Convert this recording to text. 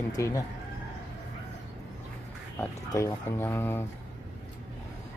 Argentina. At ito yung kanyang.